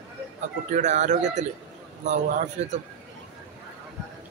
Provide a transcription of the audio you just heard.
ആ കുട്ടിയുടെ ആരോഗ്യത്തിൽ അള്ളാഹു ആഫിയത്തും.